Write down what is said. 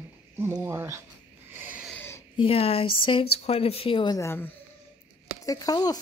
More. Yeah, I saved quite a few of them. They're colorful.